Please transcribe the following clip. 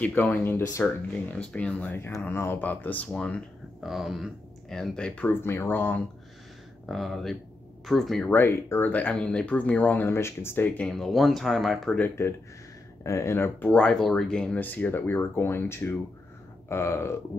Keep going into certain games being like, I don't know about this one. And they proved me wrong. They proved me right, or they proved me wrong in the Michigan State game. The one time I predicted in a rivalry game this year that we were going to